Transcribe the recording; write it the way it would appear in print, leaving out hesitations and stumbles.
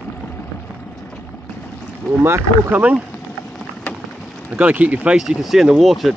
More mackerel coming. I've got to keep your face, you can see in the water,